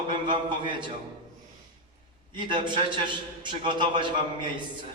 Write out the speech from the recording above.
Bym wam powiedział. Idę przecież przygotować wam miejsce.